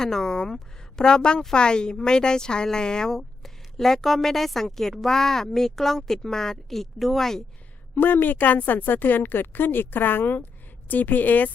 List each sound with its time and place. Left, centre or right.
0.0 s a woman's voice: centre
3.1 s a woman's voice: centre
7.9 s speech: left